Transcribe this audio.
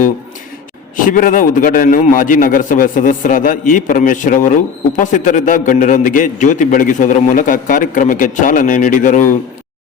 ಶಿಬಿರದ ಉದ್ಘಾಟನೆಯನ್ನು ಮಾಜಿ ನಗರಸಭೆ ಸದಸ್ಯರಾದ ಇ ಪರಮೇಶ್ವರ್ ಅವರು ಉಪಸ್ಥಿತರಿದ್ದ ಗಣ್ಯರೊಂದಿಗೆ ಜ್ಯೋತಿ ಬೆಳಗಿಸುವುದರ ಮೂಲಕ ಕಾರ್ಯಕ್ರಮಕ್ಕೆ ಚಾಲನೆ ನೀಡಿದರು.